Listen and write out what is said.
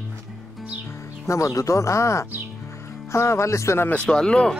Να πον τούτον. Α, βάλεις το ένα μες στο άλλο.